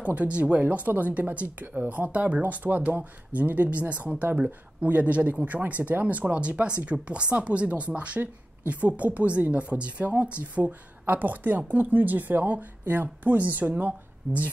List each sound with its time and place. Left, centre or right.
0.0 s speech: right